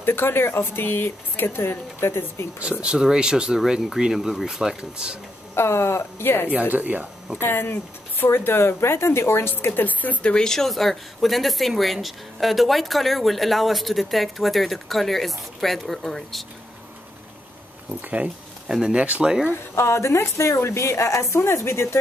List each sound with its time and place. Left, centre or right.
0.0 s speech: left
2.8 s speech: centre
5.5 s speech: left
6.5 s speech: right
7.3 s speech: left
9.8 s speech: left
10.2 s speech: centre
18.0 s speech: right
19.7 s a woman's voice: left